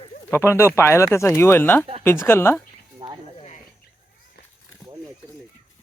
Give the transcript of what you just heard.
पप्पा, तो पायाला त्याचा ही होईल ना, पिचकल ना?